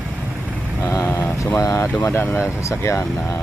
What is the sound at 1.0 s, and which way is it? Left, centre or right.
Mantra, left.